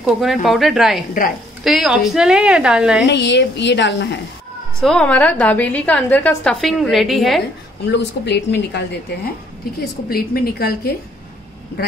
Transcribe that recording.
Coconut powder dry. Dry. तो ये optional है या डालना है? नहीं, ये डालना है। सो हमारा दाबेली का अंदर का स्टफिंग रेडी है। हम लोग उसको प्लेट में निकाल देते हैं, ठीक है। इसको प्लेट में निकाल के ड्राई।